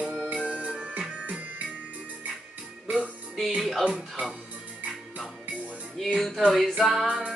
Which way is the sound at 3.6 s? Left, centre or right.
Centre.